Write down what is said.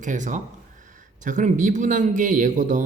이렇게 해서 자, 그럼 미분한 게 얘거든.